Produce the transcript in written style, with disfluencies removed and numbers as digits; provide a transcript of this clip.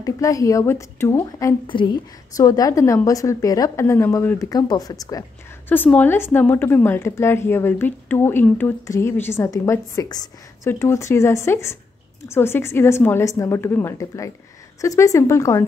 Multiply here with 2 and 3 so that the numbers will pair up and the number will become perfect square. So smallest number to be multiplied here will be 2 into 3, which is nothing but 6. So 2 3s are 6. So 6 is the smallest number to be multiplied. So it's very simple concept.